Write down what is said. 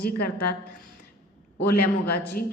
करतात ओल्या मुगाची.